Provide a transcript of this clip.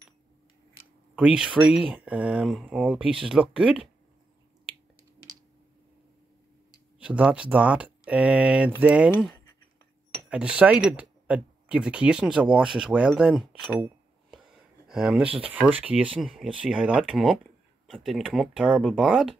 Grease free, all the pieces look good. So that's that. And then I decided I'd give the casings a wash as well then. So this is the first casing. You'll see how that come up. That didn't come up terrible bad.